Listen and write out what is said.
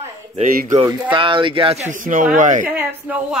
There you go. You finally got your Snow White. You can have Snow White.